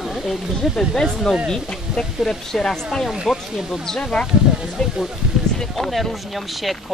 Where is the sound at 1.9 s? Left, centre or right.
Right.